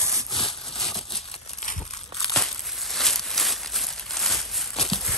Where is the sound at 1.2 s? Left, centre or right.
Centre.